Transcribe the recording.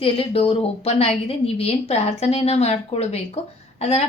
Door open ಆಗಿದೆ. ನೀವೇನು ಪ್ರಾರ್ಥನೆನ ಮಾಡ್ಕೊಳ್ಬೇಕು ಅದನ್ನು.